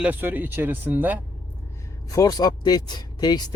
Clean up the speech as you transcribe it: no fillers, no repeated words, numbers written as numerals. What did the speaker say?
Klasörü içerisinde force update txt.